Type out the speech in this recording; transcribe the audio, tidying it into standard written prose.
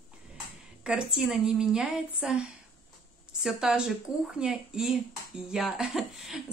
Картина не меняется. Все та же кухня и я.